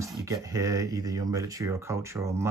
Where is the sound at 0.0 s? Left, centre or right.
Centre.